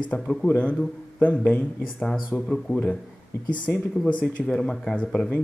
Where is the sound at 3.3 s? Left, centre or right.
Left.